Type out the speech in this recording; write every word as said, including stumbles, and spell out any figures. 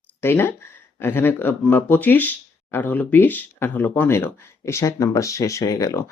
তাই না? এখানে পঁচিশ আর হলো বিশ আর হলো পনেরো, এই ষাট নাম্বার শেষ হয়ে গেল।